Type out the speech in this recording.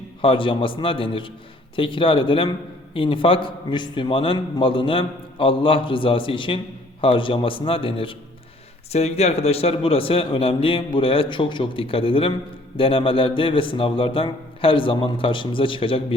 Harcamasına denir. Tekrar edelim. İnfak Müslümanın malını Allah rızası için harcamasına denir. Sevgili arkadaşlar, burası önemli. Buraya çok çok dikkat edelim. Denemelerde ve sınavlardan her zaman karşımıza çıkacak bir